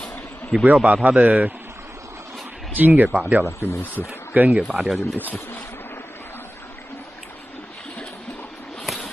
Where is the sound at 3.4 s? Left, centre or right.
Left.